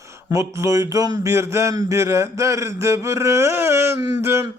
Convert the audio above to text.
Mutluydum birdenbire derde büründüm.